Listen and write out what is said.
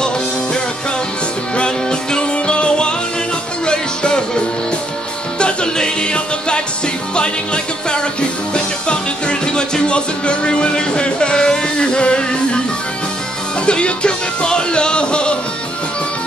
Here comes the grand maneuver, one in operation. There's a lady on the backseat fighting like a parakeet. Bet you found it thrilling, but she wasn't very willing. Hey, hey, hey. Do you kill me for love?